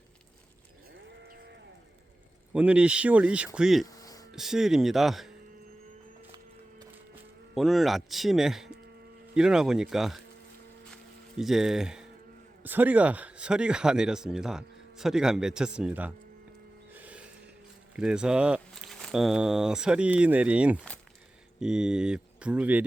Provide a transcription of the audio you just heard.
오늘이 10월 29일 수요일입니다. 오늘 아침에 일어나 보니까 이제 서리가 내렸습니다. 서리가 맺혔습니다. 그래서 서리 내린 이 블루베리.